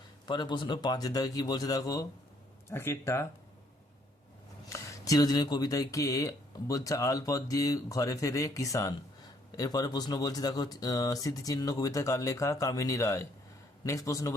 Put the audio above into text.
পরে প্রশ্ন 5-এর দাগে কি বলছে দেখো, একেরটা চিরদিনের কবিতায় কে বলছে আলপথ দিয়ে ঘরে ফেরে? কিষান। এরপরে প্রশ্ন বলছে দেখো, স্মৃতিচিহ্ন কবিতা কার লেখা? কামিনী রায়। নেক্সট প্রশ্ন।